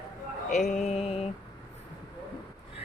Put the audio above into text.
Eh,